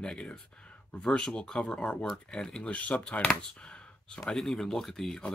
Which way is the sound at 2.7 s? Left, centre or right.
Left.